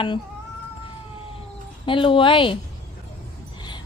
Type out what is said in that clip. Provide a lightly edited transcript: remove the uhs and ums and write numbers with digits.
แม่รวย